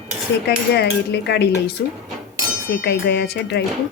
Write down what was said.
શેકાઈ જાય એટલે કાઢી લઈશું. શેકાઈ ગયા છે ડ્રાયફ્રૂટ.